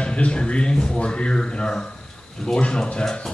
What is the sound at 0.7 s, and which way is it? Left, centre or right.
Speech, centre.